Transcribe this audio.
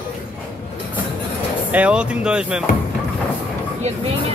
É o último dois mesmo. E adivinha?